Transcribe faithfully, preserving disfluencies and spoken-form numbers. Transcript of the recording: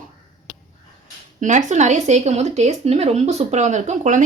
Nuts நிறைய சேர்க்கும் போது டேஸ்ட் இன்னுமே ரொம்ப சூப்பராக வந்துருக்கும். குழந்தைங்க.